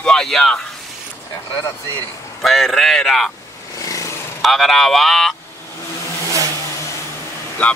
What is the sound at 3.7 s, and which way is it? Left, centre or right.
Vehicle, left.